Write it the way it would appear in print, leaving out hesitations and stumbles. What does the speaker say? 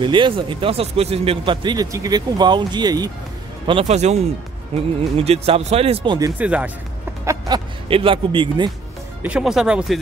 Beleza? Então essas coisas que vocês me perguntam pra trilha, tinha que ver com o Val um dia aí, pra nós fazer um dia de sábado, só ele respondendo, o que vocês acham? Ele lá comigo, né? Deixa eu mostrar pra vocês.